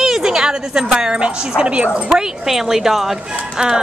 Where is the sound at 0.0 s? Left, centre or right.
Centre.